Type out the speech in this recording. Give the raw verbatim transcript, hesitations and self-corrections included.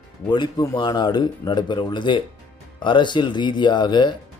ஒழிப்பு மாநாடு நடைபெறவுள்ளது. அரசியல் ரீதியாக.